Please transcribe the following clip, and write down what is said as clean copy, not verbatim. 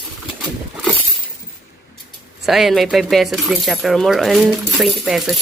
So, ayan, may 5 pesos din siya. Pero more on 20 pesos.